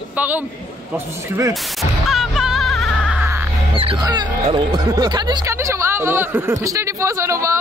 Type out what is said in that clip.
Warum? Du hast mich nicht gewählt. Aber! Hallo. Ich kann dich umarmen, aber stell dir vor, es wäre eine Umarmung.